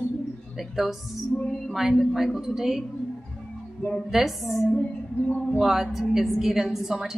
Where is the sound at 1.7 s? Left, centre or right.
Centre.